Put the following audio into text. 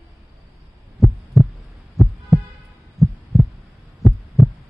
(no speech)